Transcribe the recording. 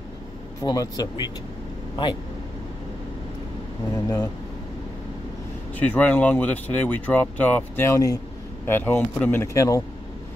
4 months a week. Hi. And she's riding along with us today. We dropped off Downey at home, put him in a kennel.